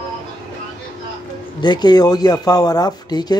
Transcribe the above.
देखिए ये हो गया पावर ऑफ, ठीक है।